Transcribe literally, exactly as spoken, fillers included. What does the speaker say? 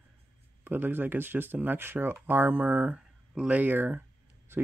But it looks like it's just an extra armor layer. So